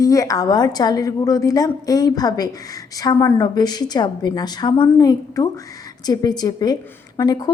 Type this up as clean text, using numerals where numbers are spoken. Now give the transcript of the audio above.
দিয়ে আবার চালের গুঁড়ো দিলাম। এইভাবে সামান্য, বেশি চাপবে না, সামান্য একটু চেপে চেপে, মানে খুব।